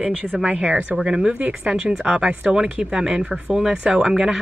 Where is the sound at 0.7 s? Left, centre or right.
Right.